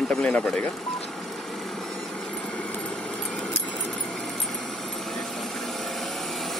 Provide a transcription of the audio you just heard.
लेना पड़ेगा।